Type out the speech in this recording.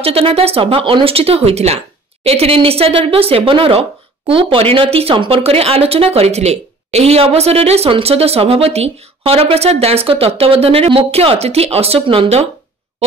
ସଚେତନତା ସଭା ଅନୁଷ୍ଠିତ ହୋଇଥିଲା। ଏଥିରେ ନିଶାଦ୍ରବ୍ୟ ସେବନର କୁପରିଣତି ସମ୍ପର୍କରେ ଆଲୋଚନା କରିଥିଲେ। ଏହି ଅବସରରେ ସଂସଦ ସଭାପତି ହରପ୍ରସାଦ ଦାସଙ୍କ ତତ୍ତ୍ୱାବଧାନରେ ମୁଖ୍ୟ ଅତିଥି ଅଶୋକ ନନ୍ଦ।